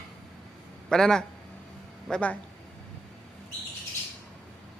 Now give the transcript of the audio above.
ไปแล้วนะ บ๊ายบาย